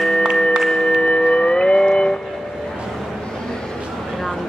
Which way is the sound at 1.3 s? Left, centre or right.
Centre.